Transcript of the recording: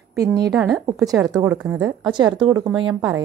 പിന്നീടാണ് ഉപ്പ് ചേർത്ത് കൊടുക്കുന്നത്. ആ ചേർത്ത് കൊടുക്കുമ്പോൾ ഞാൻ പറയാം.